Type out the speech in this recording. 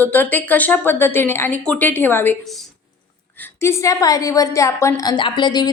तर ते कशा पद्धतीने आणि कुठे ठेवावे? तिसऱ्या पायरीवरती आपण आपल्या देवी.